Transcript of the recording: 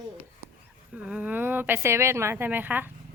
ไปเซเว่นมาใช่ไหมคะ